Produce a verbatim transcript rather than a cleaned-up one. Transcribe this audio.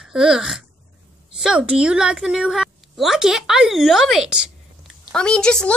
Ugh. So, do you like the new house? Like it? I love it! I mean, just look.